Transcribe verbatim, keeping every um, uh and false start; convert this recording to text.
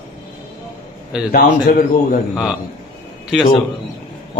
এই যে দেখছেন? ডাউন শেপের কবুতর কিন্তু। হ্যাঁ, ঠিক আছে। তো।